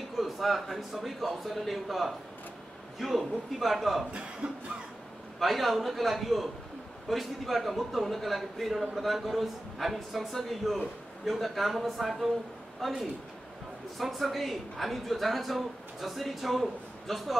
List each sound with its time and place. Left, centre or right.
0.2 s a man's voice: centre
4.4 s cough: right
5.4 s speech: centre